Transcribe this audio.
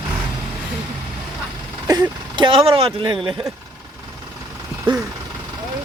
Camera മാറ്റില്ലേ?